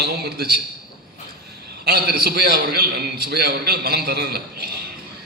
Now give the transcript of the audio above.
இருந்துச்சு. ஆனால் திரு சுப்பையா அவர்கள், சுப்பையா அவர்கள் மனம் தரல.